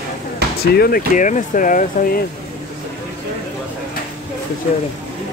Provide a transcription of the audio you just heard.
Sí, donde quieran está bien. Qué chévere.